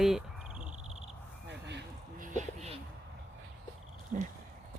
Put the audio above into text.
รี่ ไปทางนี้